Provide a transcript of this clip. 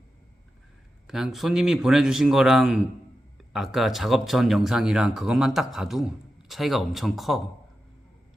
그냥 손님이 보내주신 거랑 아까 작업 전 영상이랑 그것만 딱 봐도 차이가 엄청 커.